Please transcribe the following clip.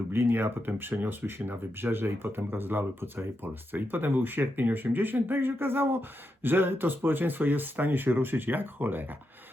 Lublinie, a potem przeniosły się na wybrzeże i potem rozlały po całej Polsce. I potem był sierpień 80, tak się okazało, że to społeczeństwo jest w stanie się ruszyć jak cholera.